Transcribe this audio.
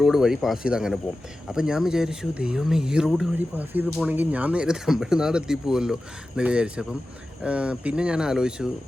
Road വഴി pass ചെയ്ത് അങ്ങനെ പോകും. അപ്പം ഞാൻ വിചാരിച്ചു, ദൈവമേ, ഈ റോഡ് വഴി പാസ് ചെയ്ത് പോകണമെങ്കിൽ ഞാൻ നേരെ തമിഴ്നാട് എത്തിപ്പോവല്ലോ എന്ന് വിചാരിച്ചപ്പം പിന്നെ ഞാൻ ആലോചിച്ചു.